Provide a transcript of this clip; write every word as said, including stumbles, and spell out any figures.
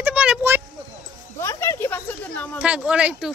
দরকার কি বাচ্চাদের নামানো? থাক, ওরা একটু।